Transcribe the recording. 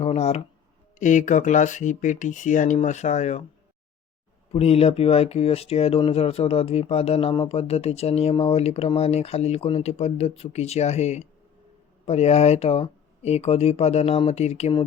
होणार 1 क्लास हिपेटिसी आणि मसाय. पुढील PYQ STI 2014. द्विपाद नामपद्धतीच्या नियमावलीप्रमाणे खालील कोणती पद्धत चुकीची आहे? पर्याय आहेत: 1 द्विपाद नाम तिरके.